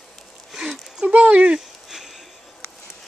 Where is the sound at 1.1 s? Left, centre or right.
Right.